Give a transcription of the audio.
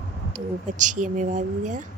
તો પછી અમે વાવ્યા.